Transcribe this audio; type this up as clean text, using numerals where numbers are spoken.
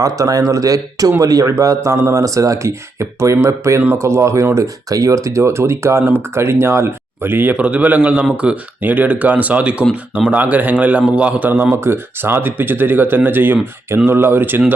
പ്രാർത്ഥന എന്നുള്ളത് ഏറ്റവും വലിയ ഇബാദത്താണെന്ന് മനസ്സിലാക്കി എപ്പോഴും എപ്പോഴും നമുക്ക് അള്ളാഹുവിനോട് കൈയുയർത്തി ചോദിക്കാൻ നമുക്ക് കഴിഞ്ഞാൽ വലിയ പ്രതിഫലങ്ങൾ നമുക്ക് നേടിയെടുക്കാൻ സാധിക്കും. നമ്മുടെ ആഗ്രഹങ്ങളെല്ലാം അള്ളാഹു തആല നമുക്ക് സാധിപ്പിച്ചു തരിക തന്നെ ചെയ്യും എന്നുള്ള ഒരു ചിന്ത.